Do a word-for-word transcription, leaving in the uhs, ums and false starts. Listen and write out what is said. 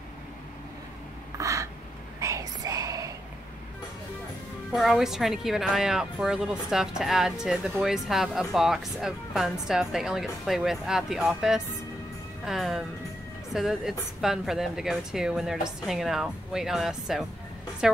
Amazing. We're always trying to keep an eye out for little stuff to add to. The boys have a box of fun stuff they only get to play with at the office. Um, so that it's fun for them to go to when they're just hanging out, waiting on us. So, so.